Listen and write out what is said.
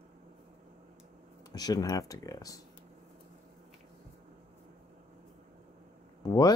I shouldn't have to guess. What?